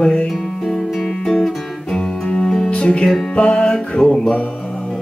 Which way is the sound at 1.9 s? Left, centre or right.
Left.